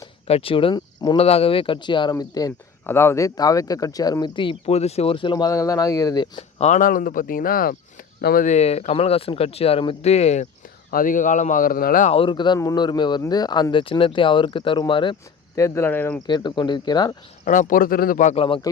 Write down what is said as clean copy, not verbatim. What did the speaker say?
கட்சியுடன் முன்னதாகவே கட்சி ஆரம்பித்தேன். அதாவது தவெக கட்சி ஆரம்பித்து இப்போது ஒரு சில மாதங்கள் தான் ஆகிறது. ஆனால் வந்து பார்த்திங்கன்னா நமது கமல்ஹாசன் கட்சி ஆரம்பித்து அதிக காலம் ஆகிறதுனால அவருக்கு தான் முன்னுரிமை வந்து அந்த சின்னத்தை அவருக்கு தருமாறு தேர்தல் ஆணையம் கேட்டுக்கொண்டிருக்கிறார். ஆனால் பொறுத்திருந்து பார்க்கலாம் மக்களே.